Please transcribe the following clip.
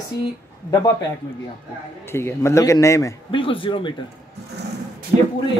इसी डब्बा पैक में भी आपको। ठीक है, मतलब कि नए में बिल्कुल 0 मीटर। ये पूरे।